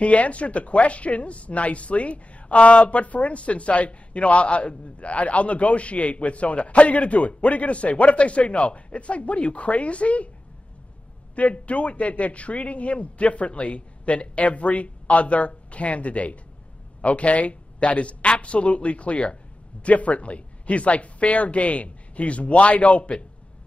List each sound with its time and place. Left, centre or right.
0.0 s speech: left
11.3 s speech: left